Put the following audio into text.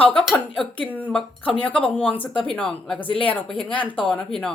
กินข้าวเหนียวกับบักม่วงซะตัวพี่น้อง แล้วก็สิแล่นออกไปเฮ็ดงานต่อนะพี่น้อง